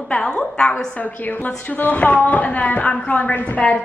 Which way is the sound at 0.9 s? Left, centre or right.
Left.